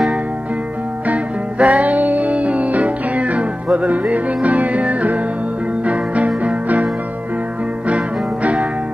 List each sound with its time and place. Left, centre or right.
1.0 s music: right